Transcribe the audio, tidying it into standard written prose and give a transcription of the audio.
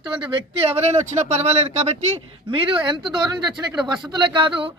వ్యక్తి ఎవరైనా వచ్చినా పర్వాలేదు. కాబట్టి మీరు ఎంత దూరం నుంచి వచ్చినా ఇక్కడ వసతులే కాదు.